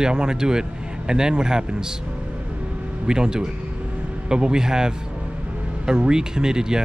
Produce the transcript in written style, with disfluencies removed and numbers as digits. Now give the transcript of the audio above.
I want to do it. And then what happens? We don't do it. But when we have a recommitted yes,